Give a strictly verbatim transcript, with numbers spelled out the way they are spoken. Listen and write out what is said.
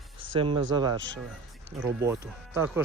З цим ми завершили роботу. Також.